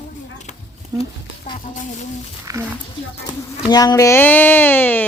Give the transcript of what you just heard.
ป้าเอาไว้ให้ลุง ยังเด้